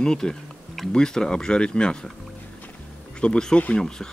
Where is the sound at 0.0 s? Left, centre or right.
Centre.